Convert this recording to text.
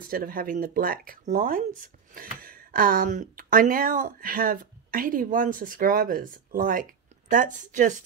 Instead of having the black lines. I now have 81 subscribers. Like, that's just